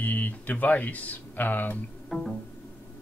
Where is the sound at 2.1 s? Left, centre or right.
Centre.